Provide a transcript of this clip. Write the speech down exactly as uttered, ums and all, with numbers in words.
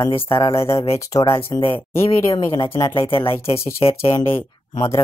స్పందిస్తారో లేదో వేచి చూడాల్సిందే. ఈ వీడియో మీకు నచ్చినట్లయితే లైక్ చేసి షేర్ చేయండి. ముద్ర.